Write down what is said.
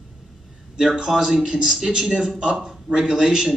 They're causing constitutive upregulation.